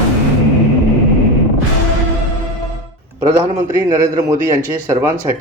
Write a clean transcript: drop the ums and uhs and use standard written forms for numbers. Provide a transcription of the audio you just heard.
प्रधानमंत्री नरेंद्र मोदी यांचे सर्वांसाठी.